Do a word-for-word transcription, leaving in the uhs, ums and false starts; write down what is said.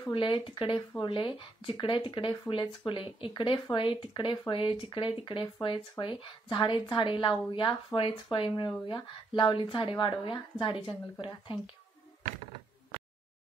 फुले तिकडे फुले, जिकडे तिकडे फुलेच फुले, इकडे फळे तिकडे फळे, जिकडे तिकडे फळेच फळे, झाडेच झाडे लावूया, फळेच फळे मिळवूया, लावली झाडे वाढवूया, झाडे जंगल करूया. Thank you.